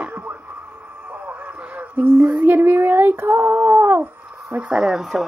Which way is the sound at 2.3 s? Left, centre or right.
Right.